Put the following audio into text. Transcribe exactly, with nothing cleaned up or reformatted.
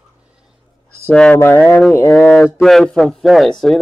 So Miami is Billy from Philly. So either